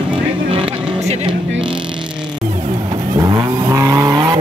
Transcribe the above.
Mesinnya.